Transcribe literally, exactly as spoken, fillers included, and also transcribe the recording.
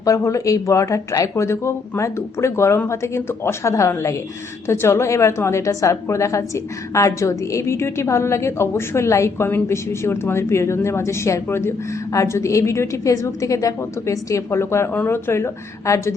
একবার হলো এই বড়াটা ট্রাই করে দেখো, মানে দুপুরে গরম ভাতে কিন্তু অসাধারণ লাগে। তো চলো এবার তোমাদের এটা সার্ভ করে দেখাচ্ছি। আর যদি এই ভিডিওটি ভালো লাগে অবশ্যই লাইক, কমেন্ট বেশি বেশি করে তোমাদের প্রিয়জনদের মাঝে শেয়ার করে দিও। আর যদি এই ভিডিওটি ফেসবুক থেকে দেখো তো পেজটিকে ফলো করার অনুরোধ রইল। আর যদি